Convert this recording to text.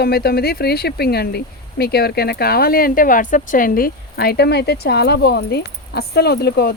99 free shipping అండి. మీకు ఎవరికైనా కావాలి అంటే వాట్సాప్ చేయండి. ఐటమ్ అయితే చాలా బాగుంది, అస్సలు వదులుకోవద్దు.